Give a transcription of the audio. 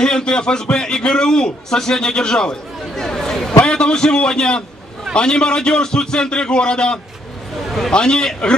Агенты ФСБ и ГРУ соседней державы. Поэтому сегодня они мародерствуют в центре города, они